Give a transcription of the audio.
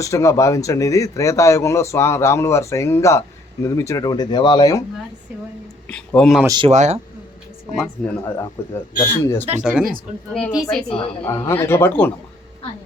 అదృష్టంగా భావించండి. ఇది త్రేతాయుగంలో రాములు వారు స్వయంగా నిర్మించినటువంటి దేవాలయం. ఓం నమ శివాయ. అమ్మా, నేను కొద్దిగా దర్శనం చేసుకుంటా కానీ ఇట్లా పట్టుకోండి అమ్మా.